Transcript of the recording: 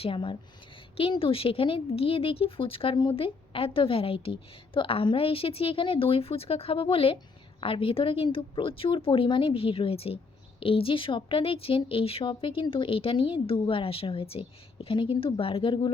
আমার। কিন্তু সেখানে গিয়ে দেখি ফুচকার মধ্যে এত ভ্যারাইটি। তো আমরা এসেছি এখানে দই ফুচকা খাবো বলে, আর ভেতরে কিন্তু প্রচুর পরিমাণে ভিড় রয়েছে। এই যে শপটা দেখছেন, এই শপে কিন্তু এটা নিয়ে দুবার আসা হয়েছে। এখানে কিন্তু বার্গারগুলো।